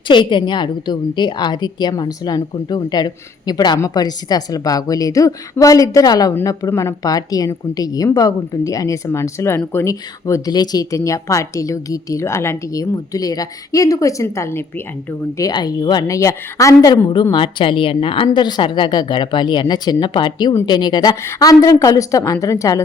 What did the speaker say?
చైతన్య అడుగుతూ ఉంటే ఆదిత్య మనసులో అనుకుంటూ ఉంటాడు, ఇప్పుడు అమ్మ పరిస్థితి అసలు బాగోలేదు, వాళ్ళిద్దరు అలా ఉన్నప్పుడు మనం పార్టీ అనుకుంటే ఏం బాగుంటుంది అనేసి మనసులో అనుకొని, వద్దులే చైతన్య, పార్టీలు గీటీలు అలాంటి ఏం వద్దులేరా, ఎందుకు వచ్చిన తలనొప్పి అంటూ ఉంటే, అయ్యో అన్నయ్య, అందరు మూడు మార్చాలి అన్న, అందరూ సరదాగా గడపాలి అన్న చిన్న పార్టీ ఉంటేనే కదా అందరం కలుస్తాం, అందరం చాలా.